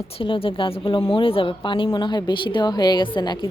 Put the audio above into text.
ছিল যে গাছগুলো মরে যাবে, পানি মনে হয় বেশি দেওয়া হয়ে গেছে নাকি।